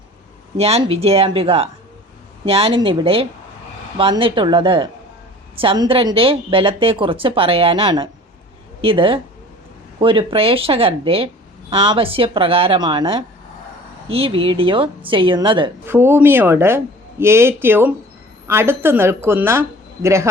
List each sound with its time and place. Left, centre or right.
0.5 s a woman's voice: right